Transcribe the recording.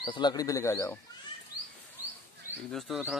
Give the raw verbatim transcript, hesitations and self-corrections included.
तो लकड़ी भी लेकर आ जाओ। दोस्तों थोड़ा।